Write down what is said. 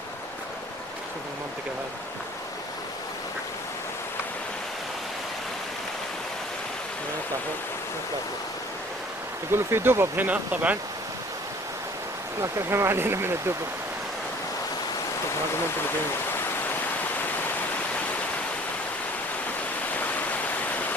شوف المنطقة هذه. نطلع فوق، نطلع فوق. يقولوا في دبب هنا طبعا، لكن إحنا ما علينا من الدبب. شوف هذه منطقة جميلة.